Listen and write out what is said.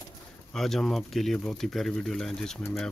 आज हम आपके लिए बहुत ही प्यारी वीडियो लाए जिसमें मैं।